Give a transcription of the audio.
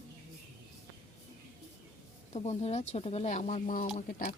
তো বন্ধুরা, ছোটোবেলায় আমার মা আমাকে টাক